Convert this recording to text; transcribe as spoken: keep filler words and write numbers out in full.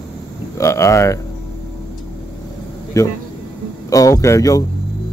Uh, all right. Yo. Oh, okay. Yo.